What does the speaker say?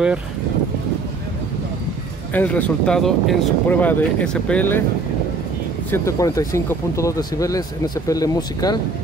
Ver el resultado en su prueba de SPL, 145.2 decibeles en SPL musical.